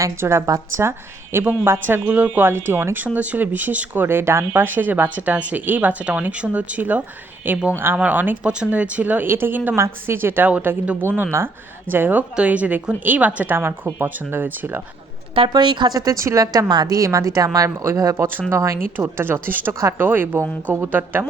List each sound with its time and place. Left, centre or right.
0.2 s a woman's voice: right
0.4 s a woman's voice: right
0.9 s speech: right
8.4 s speech: centre
9.7 s a woman's voice: right
15.4 s a woman's voice: right
17.0 s speech: right
18.9 s a woman's voice: right